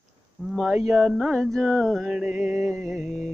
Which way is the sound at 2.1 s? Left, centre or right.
Centre.